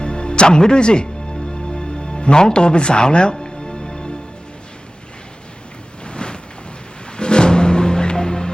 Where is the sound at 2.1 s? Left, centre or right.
Left.